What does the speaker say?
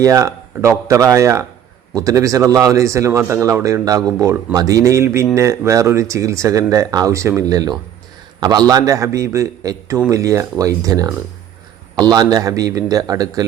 ഡോക്ടറായ മുത്തുനബി സല്ലല്ലാഹു അലൈഹി വസല്ലമ തങ്ങൾ അവിടെ ഉണ്ടാകുമ്പോൾ മദീനയിൽ പിന്നെ വേറൊരു ചികിത്സകൻ്റെ ആവശ്യമില്ലല്ലോ. അപ്പോൾ അള്ളാഹിൻ്റെ ഹബീബ് ഏറ്റവും വലിയ വൈദ്യനാണ്. അള്ളാഹിൻ്റെ ഹബീബിൻ്റെ അടുക്കൽ